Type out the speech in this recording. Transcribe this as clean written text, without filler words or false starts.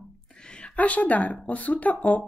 Așadar, 108.